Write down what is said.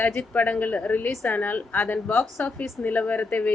அஜித் படங்கள் ரிலீஸ் ஆனால் அதன் பாக்ஸ் ஆபீஸ் நிலவரத்தை.